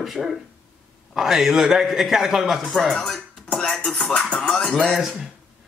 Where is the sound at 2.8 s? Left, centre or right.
Centre.